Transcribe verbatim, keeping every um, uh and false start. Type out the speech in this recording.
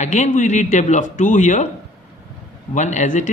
Again we read table of two here, one as it